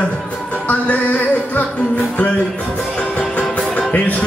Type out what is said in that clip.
Alle Glocken geläut. Hast